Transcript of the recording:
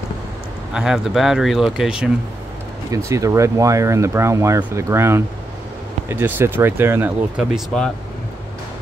I have the battery location. You can see the red wire and the brown wire for the ground. It just sits right there in that little cubby spot.